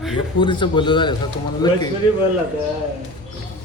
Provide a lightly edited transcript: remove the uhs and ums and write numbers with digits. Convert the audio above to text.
या पुरीचं भलं झालं तुम्हाला नक्की. भोजपुरी बोलला तर.